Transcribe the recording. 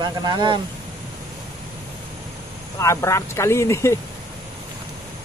Kenangan. Wah, berat sekali ini.